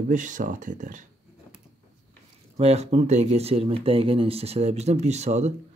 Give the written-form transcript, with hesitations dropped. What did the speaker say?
5 saat edər. Və yaxud bunu dəqiqəyə çevirmək, dəqiqə ilə istəsələr bizdən 1 saatı.